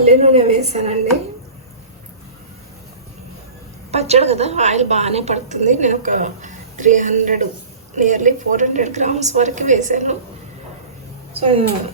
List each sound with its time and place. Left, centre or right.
0.0 s a woman's voice: centre
3.9 s a woman's voice: centre
11.3 s a woman's voice: centre